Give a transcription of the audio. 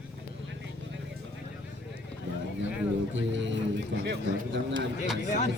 บอลยังอยู่ที่ฝั่งของทางด้าน